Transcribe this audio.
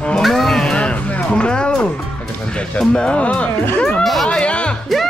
Pomelo. Pomelo. Ah, yeah.